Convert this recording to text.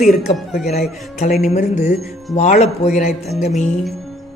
இருக்கப் போகிறாய், தலை நிமிர்ந்து வாழப் போகிறாய் தங்கமே.